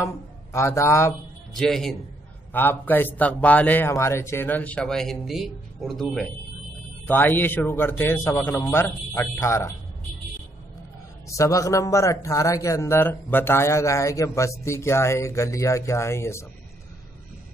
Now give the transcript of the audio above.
आदाब, जय हिंद। आपका इस्तकबाल है हमारे चैनल शमा हिंदी उर्दू में। तो आइए शुरू करते हैं सबक नंबर 18। सबक नंबर 18 के अंदर बताया गया है कि बस्ती क्या है, गलियां क्या है, ये सब।